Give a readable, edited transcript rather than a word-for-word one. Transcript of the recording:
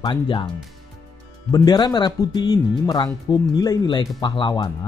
Panjang. Bendera merah putih ini merangkum nilai-nilai kepahlawanan.